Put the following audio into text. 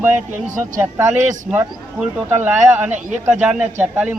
2346 મત કુલ ટોટલ લાયા અને 1046.